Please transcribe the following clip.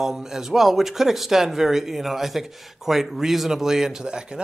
As well, which could extend very, I think quite reasonably into the economic.